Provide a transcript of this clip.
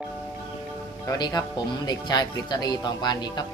สวัสดีครับผมเด็กชายกฤษฎีทองปานดีครับ